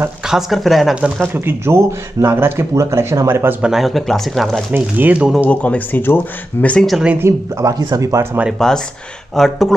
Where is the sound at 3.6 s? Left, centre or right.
Centre.